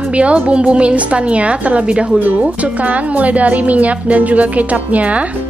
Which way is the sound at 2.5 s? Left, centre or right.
Right.